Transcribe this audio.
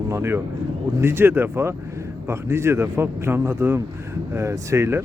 Tamamlanıyor. O nice defa, bak nice defa planladığım şeyler.